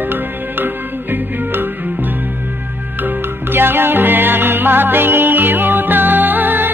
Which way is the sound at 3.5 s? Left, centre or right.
Right.